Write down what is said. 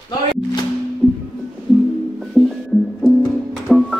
No.